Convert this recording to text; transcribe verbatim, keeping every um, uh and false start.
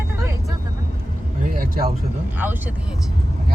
घ्यायचं होतं ना. हे याची औषधं. औषध घ्यायचे. आणि.